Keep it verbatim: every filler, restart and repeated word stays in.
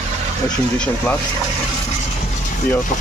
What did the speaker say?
osiemdziesiąt lat. I oto.